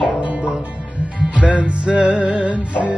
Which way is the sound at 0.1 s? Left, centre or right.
Right.